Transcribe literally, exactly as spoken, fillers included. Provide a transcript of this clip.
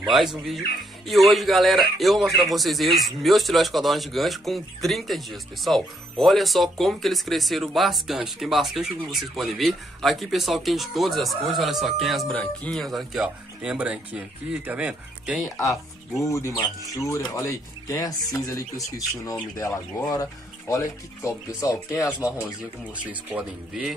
Mais um vídeo. E hoje, galera, eu vou mostrar pra vocês aí os meus filhotes de codorna gigante com trinta dias, pessoal. Olha só como que eles cresceram bastante. Tem bastante, como vocês podem ver. Aqui, pessoal, tem de todas as cores. Olha só, tem as branquinhas, olha aqui, ó. Tem a branquinha aqui, tá vendo? Tem a Golden Manchúria, olha aí. Tem a cinza ali que eu esqueci o nome dela agora. Olha que top, pessoal. Tem as marronzinhas, como vocês podem ver.